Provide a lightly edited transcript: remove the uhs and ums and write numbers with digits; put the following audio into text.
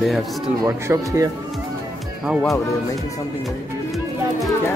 They have still workshops here. Oh wow, they are making something very beautiful.